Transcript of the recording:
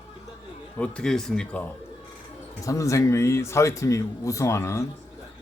어떻게 됐습니까? 삼성생명이 4위 팀이 우승하는.